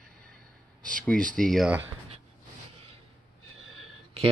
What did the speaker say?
Squeeze the